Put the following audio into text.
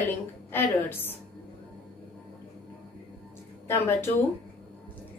Errors. Number 2.